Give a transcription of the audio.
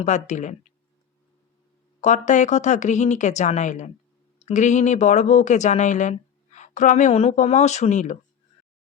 দিলেন। কর্তা একথা গৃহিণীকে জানাইলেন, গৃহিণী বড় বউকে জানাইলেন, ক্রমে অনুপমাও শুনিল।